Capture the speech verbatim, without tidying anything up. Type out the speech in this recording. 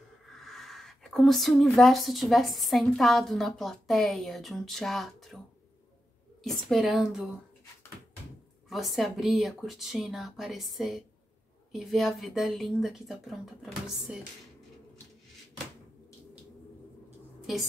É como se o universo tivesse sentado na plateia de um teatro, esperando você abrir a cortina, aparecer e ver a vida linda que tá pronta pra você. Esse